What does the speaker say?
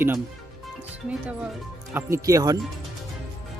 কি নাম? সুনিতা বাউরি। আপনি কে হন?